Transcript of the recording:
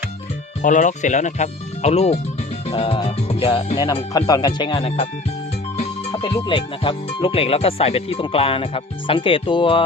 พอเราล็อกเสร็จแล้วนะครับ เอาลูก ผมจะแนะนำขั้นตอนการใช้งานนะครับ ถ้าเป็นลูกเหล็กนะครับ ลูกเหล็กแล้วก็ใส่ไปที่ตรงกลางนะครับ สังเกตตัว